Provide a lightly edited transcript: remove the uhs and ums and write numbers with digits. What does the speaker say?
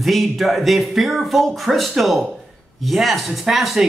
The Fearful Crystal. Yes, it's fascinating.